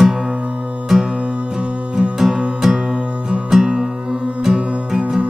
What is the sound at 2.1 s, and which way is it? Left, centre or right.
Music, centre.